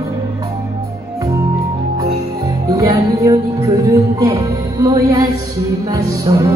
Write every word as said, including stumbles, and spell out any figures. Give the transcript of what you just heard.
闇夜にくるんで燃やしましょう。